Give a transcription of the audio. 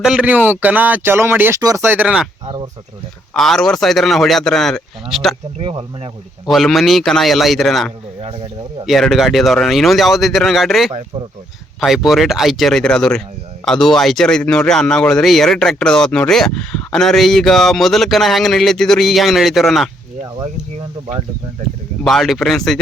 Total ನೀವು ಕನ ಚಲೋ ಮಾಡಿ ಎಷ್ಟು ವರ್ಷ ಐತ್ರಣ್ಣ? 6 ವರ್ಷ ಹತ್ರ ಹೊಡ್ಯಾಕ. 6 ವರ್ಷ ಐತ್ರಣ್ಣ ಹೊಡ್ಯಾತ್ರಣ್ಣ ರೀ. ಹೊಡಿತೇನ್ರಿ, ಹೊಲ್ ಮನ್ಯಾಗ ಹೊಡಿತೇನೆ. ಹೊಲ್ಮನಿ ಕನ ಎಲ್ಲ ಐತ್ರಣ್ಣ? ಎರಡು ಗಾಡಿ ಅದಾವ್ರಿ. ಎರಡು ಗಾಡಿ ಅದಾವ್ರಣ್ಣ. ಇನ್ನೊಂದು ಯಾವ್ದು ಐತ್ರಣ್ಣ ಗಾಡಿ ರೀ? 548. 548 ಐಚರ್ ಐತ್ರಿ ಅದು ರೀ. ಅದು ಐಚರ್ ಐತಿ ನೋಡ್ರಿ ಅಣ್ಣಗಳದ್ರಿ. ಎರಡು ಟ್ರ್ಯಾಕ್ಟರ್ ಅದಾವತ್ ನೋಡ್ರಿ ಅಣ್ಣ ರೀ. ಈಗ ಮೊದಲ ಕನ ಹೆಂಗೆ ನಡೀತಿದ್ರು, ಈಗ ಹೆಂಗೆ ನಡೀತಾರಣ್ಣ? ಏ, ಅವಾಗಿನ ಜೀವನ ಭಾಳ ಡಿಫ್ರೆಂಟ್ ಐತ್ರಿ ಈಗ. ಭಾಳ ಡಿಫ್ರೆನ್ಸ್ ಐತಿ.